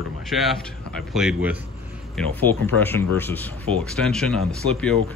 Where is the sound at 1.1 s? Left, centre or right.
Centre.